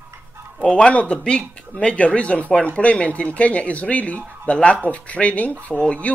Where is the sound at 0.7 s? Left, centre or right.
Left.